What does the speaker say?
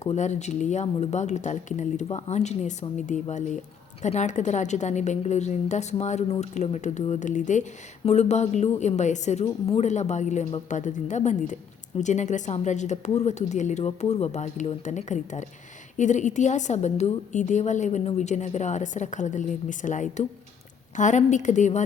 ಕೋಲಾರ ಜಿಲ್ಲೆಯ ಮುಳುಬಾಗಿಲು ತಾಲೂಕಿನಲ್ಲಿರುವ ಆಂಜನೇಯ ಸ್ವಾಮಿ ದೇವಾಲಯ. ಕರ್ನಾಟಕದ ರಾಜಧಾನಿ ಬೆಂಗಳೂರಿನಿಂದ ಸುಮಾರು 100 ಕಿಲೋಮೀಟರ್ ದೂರದಲ್ಲಿದೆ. ಮುಳುಬಾಗಿಲು ಎಂಬ ಹೆಸರು ಮೂಡಲ ಬಾಗಿಲು ಎಂಬ ಪದದಿಂದ ಬಂದಿದೆ. ವಿಜಯನಗರ ಸಾಮ್ರಾಜ್ಯದ ಪೂರ್ವ ತುದಿಯಲ್ಲಿರುವ ಪೂರ್ವ ಬಾಗಿಲು ಅಂತಲೇ ಕರೀತಾರೆ. ಇದರ ಇತಿಹಾಸ ಬಂದು ಈ ದೇವಾಲಯವನ್ನು ವಿಜಯನಗರ ಅರಸರ ಕಾಲದಲ್ಲಿ ನಿರ್ಮಿಸಲಾಯಿತು. ಆರಂಭಿಕ ದೇವಾಲಯ.